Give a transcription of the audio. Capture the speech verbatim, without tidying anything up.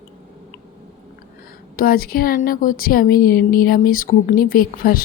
তো আজকে রান্না করছি আমি নিরামিষ ঘুগনি ব্রেকফাস্ট।